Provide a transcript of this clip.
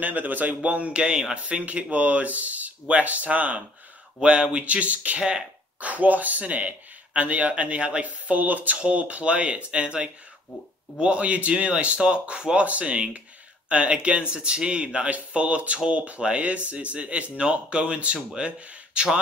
Remember, there was like one game, I think it was West Ham, where we just kept crossing it, and they had like full of tall players, and it's like, what are you doing? Like, start crossing against a team that is full of tall players. It's not going to work. Try.